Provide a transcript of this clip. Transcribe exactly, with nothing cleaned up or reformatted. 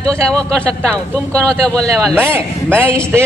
जो चाहे वो कर सकता हूँ, तुम कौन होते हो बोलने वाले? मैं मैं इस देश।